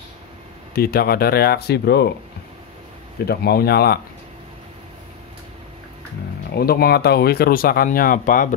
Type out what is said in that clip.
Tidak ada reaksi bro, tidak mau nyala. Nah, untuk mengetahui kerusakannya apa,